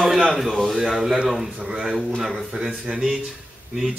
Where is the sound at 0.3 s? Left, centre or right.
Centre.